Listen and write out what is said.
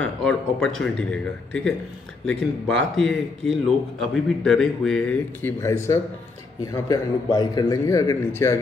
और अपॉर्चुनिटी देगा, ठीक है। लेकिन बात यह है कि लोग अभी भी डरे हुए हैं कि भाई साहब यहाँ पे हम लोग बाई कर लेंगे, अगर नीचे आ।